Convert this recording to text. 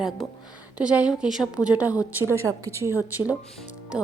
রাখবো। তো যাই হোক, এইসব পুজোটা হচ্ছিলো, সব কিছুই হচ্ছিলো। তো।